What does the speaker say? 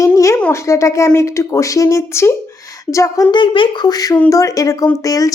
নিয়ে মশলাটাকে আমি একটু কষিয়ে নিচ্ছি। যখন দেখবে খুব সুন্দর এরকম তেল।